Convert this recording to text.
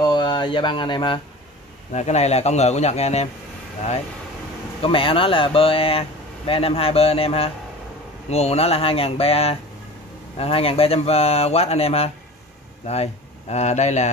Gia băng anh em ha. Là cái này là công nghệ của Nhật nha anh em. Đấy. Có mẹ nó là BE 352B anh em ha. Nguồn của nó là 2300W anh em ha. Đây, đây là.